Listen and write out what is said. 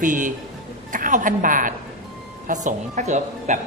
ฟรี 9,000 บาท พระสงฆ์ถ้าเกิดแบบ